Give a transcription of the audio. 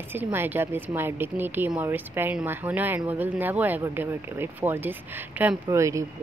Message: my job is my dignity, my respect, and my honor, and we will never ever divert it for this temporary.